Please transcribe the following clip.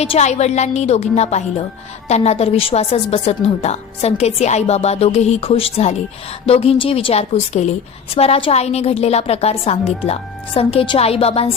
आईवडिलांनी दोघींना पाहिलं. त्यांना तर विश्वासच बसत नव्हता. संकेतचे आईबाबा दोघेही खुश झाले. दोघींची विचारपूस केली. स्वराच्या आईने घडलेला प्रकार सांगितला. संकेतच्या आईबाबांसाठी.